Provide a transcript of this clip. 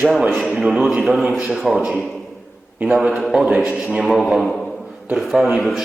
Widziałeś, ilu ludzi do niej przychodzi i nawet odejść nie mogą, trwali we.